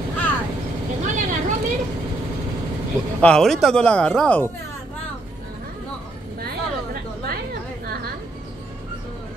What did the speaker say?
Ay, Que no le agarró, mire. Ahorita no la ha agarrado. No me ha agarrado. Ajá. No. Vaya, vaya. Ajá.